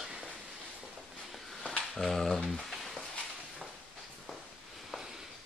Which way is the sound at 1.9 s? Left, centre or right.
Centre.